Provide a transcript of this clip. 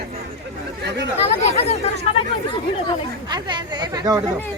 তাহলে দেখা যাবে, তাহলে সবাই ওইদিকে ঘুরে চলে। দাও, এটা দাও।